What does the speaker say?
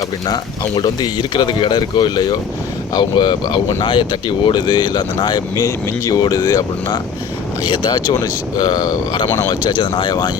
அப்படின்னா அவங்கள்ட்ட வந்து இருக்கிறதுக்கு இடம் இருக்கோ இல்லையோ, அவங்க அவங்க நாயை தட்டி ஓடுது, இல்லை அந்த நாயை மிஞ்சி ஓடுது அப்படின்னா ஏதாச்சும் ஒன்று அடமானம் வச்சாச்சும் அந்த நாயை வாங்கி.